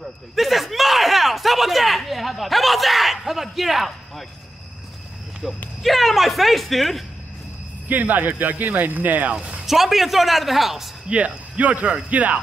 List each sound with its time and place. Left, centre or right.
0.4 s speech: centre
5.4 s speech: centre
5.8 s speech: centre
7.9 s speech: right
9.7 s speech: centre
11.1 s speech: right